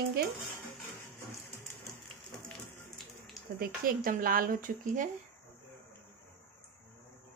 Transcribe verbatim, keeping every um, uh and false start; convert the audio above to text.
तो देखिए एकदम लाल हो चुकी है।